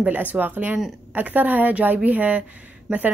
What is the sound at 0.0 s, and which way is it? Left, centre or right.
Speech, right.